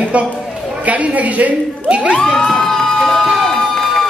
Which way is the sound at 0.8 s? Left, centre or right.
Right.